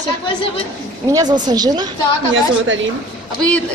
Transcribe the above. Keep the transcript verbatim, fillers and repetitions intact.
Как вас зовут? Меня зовут Санжина. Меня Так, а вас? зовут Алина. Вы.